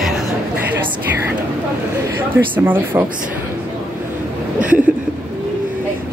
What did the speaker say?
I had a scared. There's some other folks.